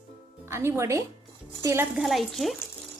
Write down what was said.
आणि वडे तेलात घालायचे.